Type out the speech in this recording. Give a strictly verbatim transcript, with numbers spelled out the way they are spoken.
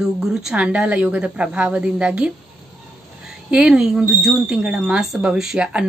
ಗುರು ಚಾಂಡಾಲ ಯೋಗದ ಪ್ರಭಾವದಿಂದಾಗಿ ಏನು ಈ ಒಂದು ಜೂನ್ ತಿಂಗಳ ಮಾಸ ಭವಿಷ್ಯ ಅನ್ನೋ.